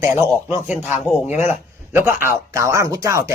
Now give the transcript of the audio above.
แต่เราออกนอกเส้นทางพระองค์ใช่ไหมล่ะแล้วก็กล่าวอ้างพระเจ้าแต่